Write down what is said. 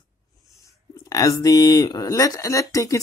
As the let take it.